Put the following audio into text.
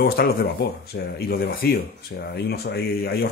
Luego están los de vapor, o sea, y los de vacío. O sea, hay